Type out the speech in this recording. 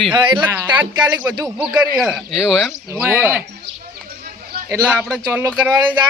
હા, એટલે તાત્કાલિક બધું ઊભું કર્યું હે. એવું એમ? એટલે આપણે ચોલ્લો કરવાને.